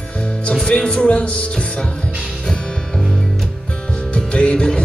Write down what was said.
Something for us to find. But baby,